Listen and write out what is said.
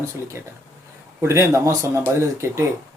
சொல்லி கேட்டார். உடனே அந்த அம்மா சொன்ன பதிலை கேட்டு,